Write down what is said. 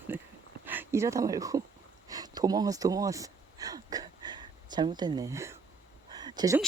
일하다 말고 도망왔어, 도망왔어. 잘못됐네. 제정신.